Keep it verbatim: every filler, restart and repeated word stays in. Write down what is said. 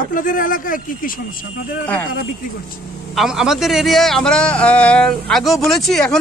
আপনাদের এলাকায় কি কি সমস্যা? আপনাদের এলাকায় কারা বিক্রি করছে? আমাদের এরিয়ায় আমরা আগেও বলেছি, এখন।